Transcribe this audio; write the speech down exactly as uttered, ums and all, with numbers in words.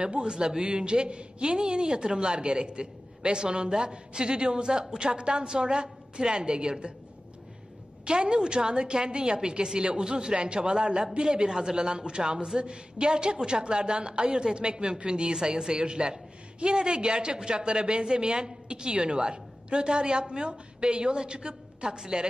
Bu hızla büyüyünce yeni yeni yatırımlar gerekti. Ve sonunda stüdyomuza uçaktan sonra tren de girdi. Kendi uçağını kendin yap ilkesiyle uzun süren çabalarla birebir hazırlanan uçağımızı gerçek uçaklardan ayırt etmek mümkün değil sayın seyirciler. Yine de gerçek uçaklara benzemeyen iki yönü var. Rötar yapmıyor ve yola çıkıp taksilere